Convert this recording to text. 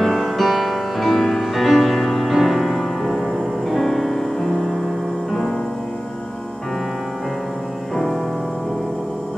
(no speech)